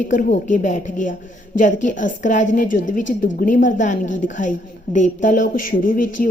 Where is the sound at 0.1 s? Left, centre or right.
Left.